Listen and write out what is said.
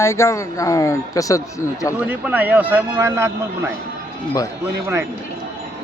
आहे का कसं चालतं? दोन्ही पण आहे, व्यवसाय म्हणून आहे, नाद म्हणून पण आहे. दोन्ही पण आहेत.